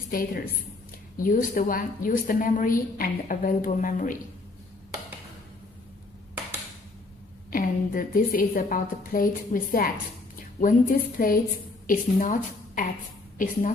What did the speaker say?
Status, used memory and available memory. And this is about the plate reset. When this plate is not